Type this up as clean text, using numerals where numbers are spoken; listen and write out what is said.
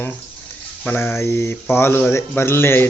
మన ఈ పాలు అదే బర్రెలు.